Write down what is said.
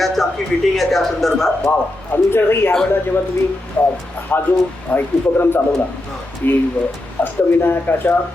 आमची मीटिंग आहे त्या संदर्भात. वा वा. अजून विचार की यावेळेला जेव्हा तुम्ही हा जो एक उपक्रम चालवला की अष्टविनायकाच्या.